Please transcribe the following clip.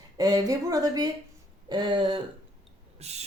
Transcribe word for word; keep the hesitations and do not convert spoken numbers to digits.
E, ve burada bir e,